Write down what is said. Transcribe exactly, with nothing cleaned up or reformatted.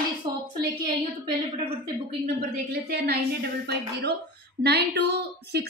Socks लेके आई हूँ, तो पहले फटाफट से बुकिंग नंबर देख लेते हैं, nine eight double five zero nine two six.